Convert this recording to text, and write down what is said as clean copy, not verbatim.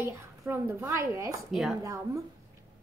From the virus in them.